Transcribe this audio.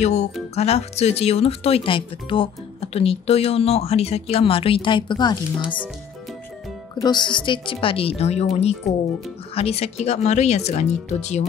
用から普通地用の太いタイプと、あとニット用の針先が丸いタイプがあります。クロスステッチ針のようにこう針先が丸いやつがニット地用。